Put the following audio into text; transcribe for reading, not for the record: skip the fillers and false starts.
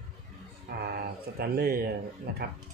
สแตนเล่นะครับ